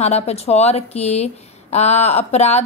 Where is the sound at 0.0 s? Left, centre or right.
Left.